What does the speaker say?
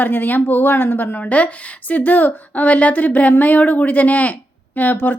പറഞ്ഞത്, ഞാൻ പോവുകയാണെന്ന് പറഞ്ഞുകൊണ്ട് സിദ്ധു വല്ലാത്തൊരു ഭ്രമയോട് കൂടി തന്നെ പുറത്ത്.